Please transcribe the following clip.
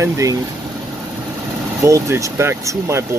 Sending voltage back to my board.